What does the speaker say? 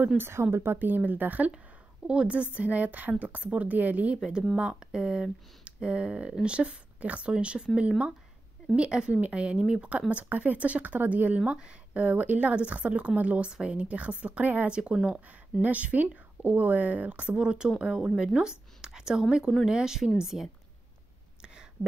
نمسحهم بال papier من الداخل. ودزت هنايا طحنت القزبر ديالي بعد ما نشف، كيخصو ينشف من الماء 100%، يعني ما تبقى فيه حتى شي قطرة ديال الماء، والا غادي تخسر لكم هذه الوصفة. يعني كيخص القريعات يكونوا ناشفين والقزبر والمعدنوس حتى هما يكونوا ناشفين مزيان.